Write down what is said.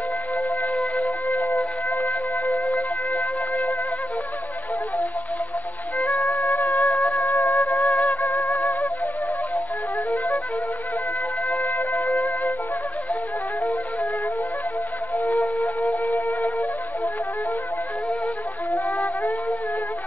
(no speech)